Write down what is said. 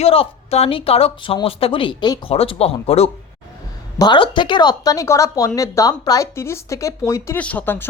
রপ্তানিকারক সংস্থাগুলি এই খরচ বহন করুক। ভারত থেকে রপ্তানি করা পণ্যের দাম প্রায় 30 থেকে 35%